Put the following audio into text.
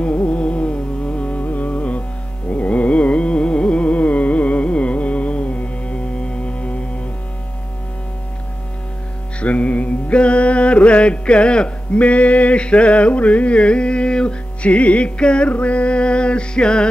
శృంగారక మేషవృ చీకరస్య.